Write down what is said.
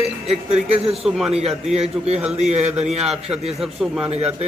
एक तरीके से शुभ मानी जाती है, चूँकि हल्दी है, धनिया, अक्षत, ये सब शुभ माने जाते हैं।